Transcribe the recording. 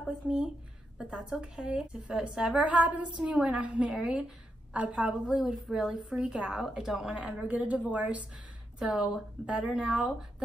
With me, but that's okay. If this ever happens to me when I'm married, I probably would really freak out. I don't want to ever get a divorce, so better now.